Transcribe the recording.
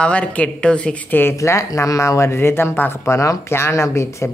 Power kit 268ல் நம்ம ஒரு rhythm பார்க்க போகிறோம். Piano beats.